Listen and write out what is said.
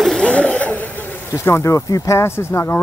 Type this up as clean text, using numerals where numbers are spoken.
Just going to do a few passes, not going to